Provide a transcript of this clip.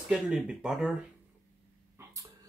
Get a little bit butter.